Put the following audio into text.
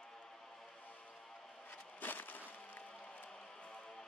(no speech)